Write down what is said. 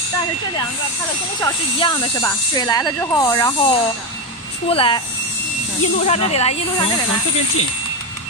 但是这两个它的功效是一样的，是吧？水来了之后，然后出来，一路上这里来，一路上这里来。从这边进。